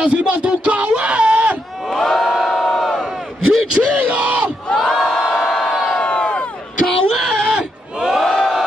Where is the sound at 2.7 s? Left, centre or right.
Centre.